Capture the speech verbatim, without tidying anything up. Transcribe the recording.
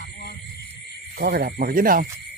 Có cái đập mà có dính không?